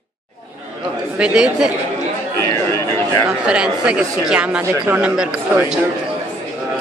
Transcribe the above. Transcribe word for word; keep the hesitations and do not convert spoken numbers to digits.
Vedete la conferenza che si chiama The Cronenberg Project.